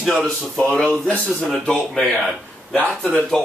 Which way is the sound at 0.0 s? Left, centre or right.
Centre.